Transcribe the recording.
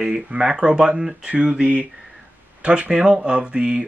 A macro button to the touch panel of the